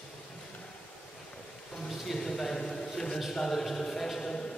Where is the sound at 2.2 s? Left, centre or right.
Centre.